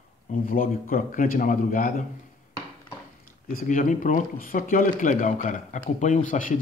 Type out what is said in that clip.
Um vlog crocante na madrugada. Esse aqui já vem pronto. Só que olha que legal, cara. Acompanha um sachê.